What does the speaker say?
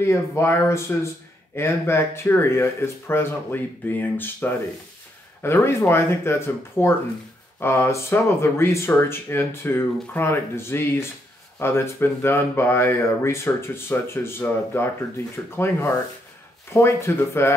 Of viruses and bacteria is presently being studied. And the reason why I think that's important, some of the research into chronic disease that's been done by researchers such as Dr. Dietrich Klinghardt point to the fact